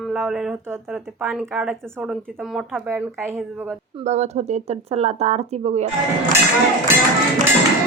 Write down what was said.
लावलेलं होतं, तर ते पाणी काढायचं सोडून तिथं मोठा बँड काय हेच बघत बघत होते. तर चला आता आरती बघूयात.